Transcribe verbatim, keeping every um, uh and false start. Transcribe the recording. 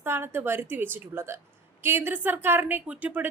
സംസ്ഥാനത്ത് വരുത്തിവെച്ചിട്ടുള്ളത്. കേന്ദ്ര സർക്കാരിനെ കുറ്റപ്പെടുത്തി.